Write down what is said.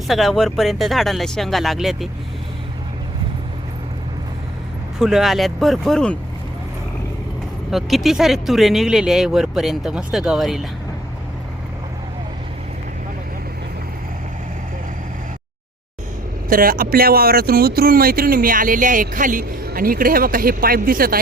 सगळ्या वरपर्यंत झाडांना शेंगा लागल्या, ते फुलं आल्यात भरभरून. किती सारे तुरे निघलेले आहे वरपर्यंत मस्त गवारीला. तर आपल्या वावरातून उतरून मैत्रिणी मी आलेले आहे खाली आणि इकडे हे बघा, हे पाईप दिसत आहे.